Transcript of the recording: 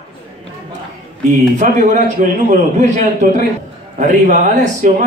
Di Fabio Goracci con il numero 230 arriva Alessio.